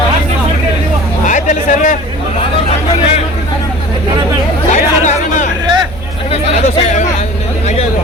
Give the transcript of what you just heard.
ಆಯ್ತಲ್ಲ ಸರ್. ಅದು.